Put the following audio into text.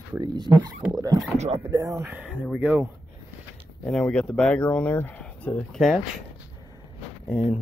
Pretty easy, just pull it out and drop it down. There we go. And now we got the bagger on there to catch, and